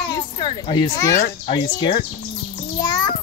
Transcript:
You started. Are you scared? Are you scared? Yeah.